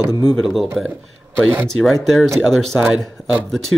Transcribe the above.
To move it a little bit, but you can see right there is the other side of the tube.